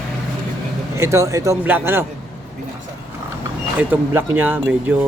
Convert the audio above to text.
Itong black ano? Itong black niya medyo.